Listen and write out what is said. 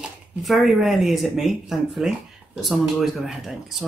Very rarely is it me, thankfully, but someone's always got a headache. So